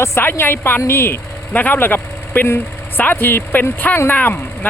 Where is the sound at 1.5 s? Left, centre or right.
Left.